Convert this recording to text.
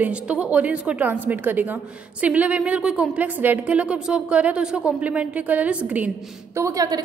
तो वो ऑरेंज को ट्रांसमिट करेगा। सिमिलर वे में अगर कोई complex red colour को एब्जॉर्ब कर रहा है तो उसका complementary colour is green, तो वो क्या करेगा?